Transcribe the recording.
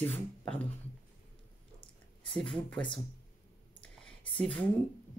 C'est vous, pardon. C'est vous le poisson. C'est vous.